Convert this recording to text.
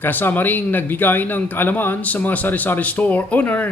Kasama ring nagbigay ng kaalaman sa mga sari-sari store owner.